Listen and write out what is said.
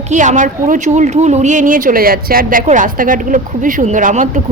কি আমার পুরো চুল টুল উড়িয়ে নিয়ে চলে যাচ্ছে। আর দেখো রাস্তাঘাটগুলো খুবই সুন্দর, আমার তো।